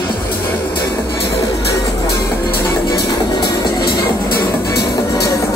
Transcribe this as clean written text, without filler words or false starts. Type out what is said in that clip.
(no speech)